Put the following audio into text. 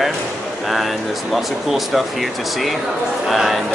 And there's lots of cool stuff here to see, and